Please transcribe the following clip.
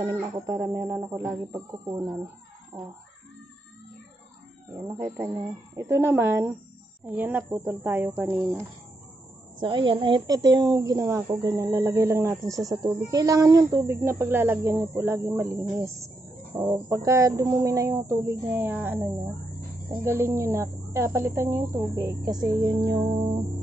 Tanim ako para meron ako lagi pagkukunan. Oh. Ayan, nakita nyo. Ito naman, ayan, naputol tayo kanina. So, ayan, ito yung ginawa ko, ganyan. Lalagay lang natin siya sa tubig. Kailangan yung tubig na paglalagyan nyo po lagi malinis. O, pagka dumumi na yung tubig niya, ano nyo, tanggalin nyo na, palitan nyo yung tubig kasi yun yung